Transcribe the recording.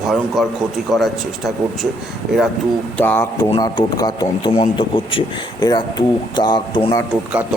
ভয়ঙ্কর ক্ষতি করার চেষ্টা করছে। এরা তুক তাক টোনা টোটকা তন্ত্রমন্ত্র করছে। এরা তুক তাক টোনা টোটকা।